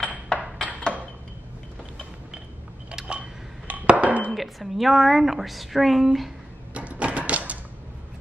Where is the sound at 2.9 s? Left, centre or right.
Centre.